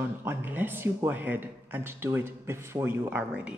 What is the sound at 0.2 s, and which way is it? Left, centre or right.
Speech, right.